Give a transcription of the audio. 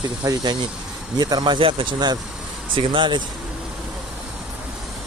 Переходить, они не тормозят, начинают сигналить.